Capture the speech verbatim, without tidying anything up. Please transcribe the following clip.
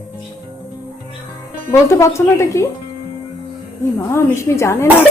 বলতে পারছো না এটা কি? মা, মিশমি জানে না।